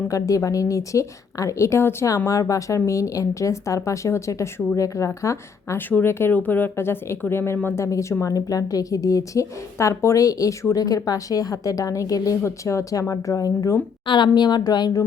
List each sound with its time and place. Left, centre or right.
0.1 s a woman's voice: left
2.0 s speech: left
5.7 s speech: left
7.8 s a woman's voice: left
14.1 s speech: left